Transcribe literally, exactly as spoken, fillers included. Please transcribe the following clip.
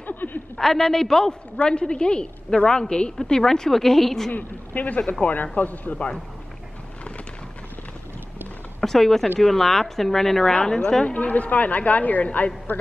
And then they both run to the gate. The wrong gate, but they run to a gate. Mm-hmm. He was at the corner, closest to the barn. So he wasn't doing laps and running around and No, he wasn't. stuff? He was fine. I got here and I forgot.